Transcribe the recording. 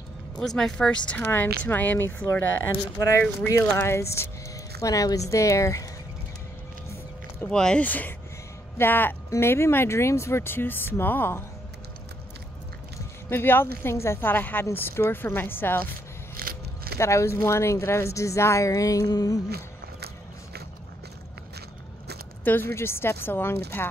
It was my first time to Miami, Florida, and what I realized when I was there was that maybe my dreams were too small. Maybe all the things I thought I had in store for myself, that I was wanting, that I was desiring, those were just steps along the path.